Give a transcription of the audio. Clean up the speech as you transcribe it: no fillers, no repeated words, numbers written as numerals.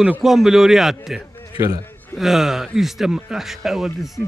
Bunu komple oraya attı. Şöyle. İşte aşağı oldu.